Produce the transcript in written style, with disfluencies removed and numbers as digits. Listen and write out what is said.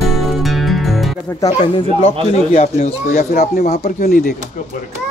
कर सकता, पहले से ब्लॉक क्यों नहीं किया आपने उसको, या फिर आपने वहाँ पर क्यों नहीं देखा?